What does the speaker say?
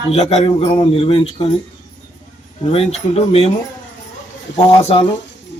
పూజా కార్యక్రమం నిర్వహించుకుంటూ మేము ఉపవాసాలు.